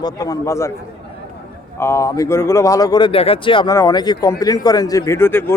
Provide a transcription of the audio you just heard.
বর্তমান বাজার। আমি গরুগুলো ভালো করে দেখাচ্ছি। আপনারা অনেকেই কমপ্লেন করেন যে ভিডিওতে গরু।